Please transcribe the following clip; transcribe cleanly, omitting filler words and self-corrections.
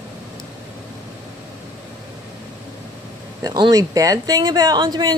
The only bad thing about on-demand